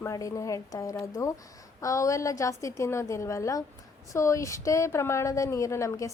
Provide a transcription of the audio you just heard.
ಮಾಡಿನೇ ಹೇಳ್ತಾ ಇರೋದು. ಅವೆಲ್ಲ ಜಾಸ್ತಿ ತಿನ್ನೋದಿಲ್ವಲ್ಲ, ಸೊ ಇಷ್ಟೇ ಪ್ರಮಾಣದ ನೀರು ನಮಗೆ.